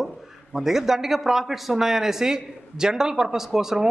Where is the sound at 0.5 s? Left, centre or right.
Centre.